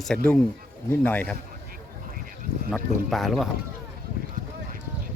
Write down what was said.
สะดุ้งนิดหน่อยครับ น็อตโดนปลาหรือเปล่าครับ